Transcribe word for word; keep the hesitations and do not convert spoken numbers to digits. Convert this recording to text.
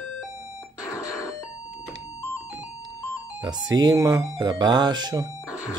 Para cima, para baixo,